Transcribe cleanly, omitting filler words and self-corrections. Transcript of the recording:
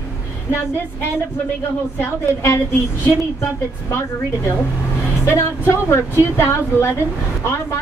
Now, this end of Flamingo Hotel, they've added the Jimmy Buffett's Margaritaville. In October of 2011, our